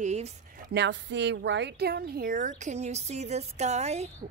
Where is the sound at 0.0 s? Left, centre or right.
Right.